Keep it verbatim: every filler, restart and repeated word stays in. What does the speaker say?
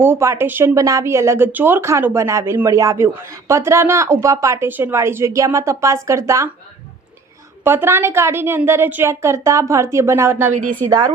Partition બનાવી અલગ ચોરખાનું બનાવેલ મળી આવ્યું. પતરાના ઊભા પાર્ટેશનવાળી જગ્યામાં તપાસ કરતા પતરાને કાઢીને અંદર ચેક કરતા ભારતીય બનાવટના વિદેશી દારૂ.